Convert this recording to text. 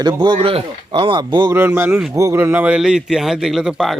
এটা বগুড়া, আমা বগুড়ার মানুষ, বগুড়ার না বললে ইতিহাস দেখলে তো পাগল।